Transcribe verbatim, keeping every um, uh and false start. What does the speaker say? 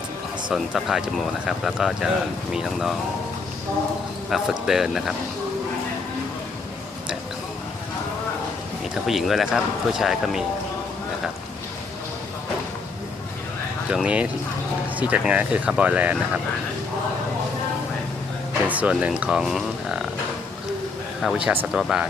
สนสะพายจมูกนะครับ แล้วก็จะมีน้องๆมาฝึกเดินนะครับ เนี่ย มีทั้งผู้หญิงด้วยนะครับ ผู้ชายก็มี นะครับ ตรงนี้ ที่จัดงานคือคาร์บอยแลนด์นะครับ เป็นส่วนหนึ่งของอา ภาควิชาสัตวบาล